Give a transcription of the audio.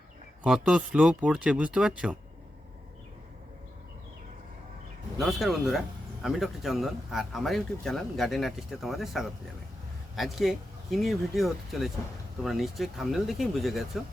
কত স্লো পড়ছে বুঝতে পারছো? নমস্কার বন্ধুরা, আমি ডক্টর চন্দন আর আমার YouTube channel garden আর্টিস্টে তোমাদের স্বাগত জানাই। আজকে কী নিয়ে ভিডিও হতে চলেছে তোমরা নিশ্চয়ই থাম্বনেল দেখেই বুঝে গেছো।